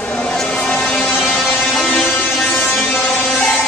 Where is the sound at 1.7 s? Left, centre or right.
Centre.